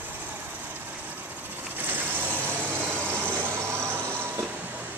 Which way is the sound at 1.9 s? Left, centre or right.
Right.